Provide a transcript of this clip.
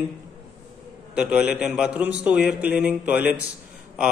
The toilet and bathrooms. So we are cleaning toilets.